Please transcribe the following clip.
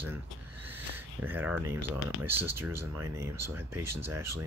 And it had our names on it, my sister's and my name. So I had Patience Ashley.